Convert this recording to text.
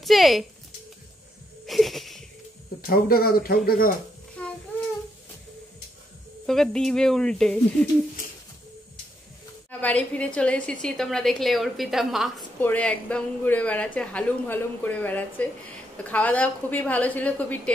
ঠাকুর টাকা, তো ঠাকুর টাকা তোকে দিবে উল্টে। বাড়ি ফিরে চলে এসেছি। তোমরা দেখলে অর্পিতা মাস্ক পরে একদম ঘুরে বেড়াচ্ছে, হালুম হালুম করে বেড়াচ্ছে। তো খাওয়া দাওয়া খুবই ভালো ছিল, খুবই।